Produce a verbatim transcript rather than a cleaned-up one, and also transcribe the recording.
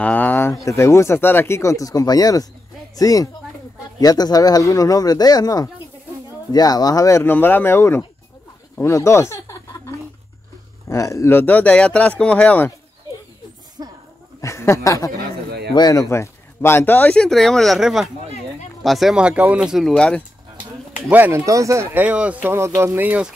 Ah, ¿te, te gusta estar aquí con tus compañeros? Sí. ¿Ya te sabes algunos nombres de ellos, no? Ya, vas a ver, nombrame a uno. Unos dos. Ah, los dos de allá atrás, ¿cómo se llaman? Bueno, pues. Va, entonces hoy sí entreguemos la refa. Pasemos acá uno de sus lugares. Bueno, entonces ellos son los dos niños.